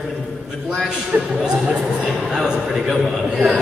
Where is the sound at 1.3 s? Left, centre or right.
Centre.